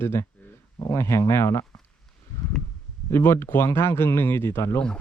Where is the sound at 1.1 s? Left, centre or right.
Left.